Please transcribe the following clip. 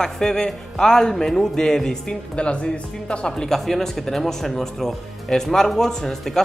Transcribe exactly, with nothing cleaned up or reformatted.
Accede al menú de, de las distintas aplicaciones que tenemos en nuestro smartwatch. En este caso